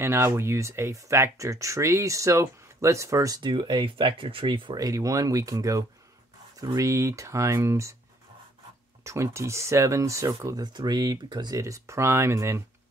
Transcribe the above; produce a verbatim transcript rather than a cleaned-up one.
And I will use a factor tree. So let's first do a factor tree for eighty-one. We can go three times twenty-seven, circle the three because it is prime, and then